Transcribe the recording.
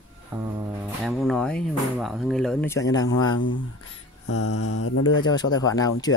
Em cũng nói nhưng mà bảo người lớn nói chuyện cho đàng hoàng, nó đưa cho số tài khoản nào cũng chuyển.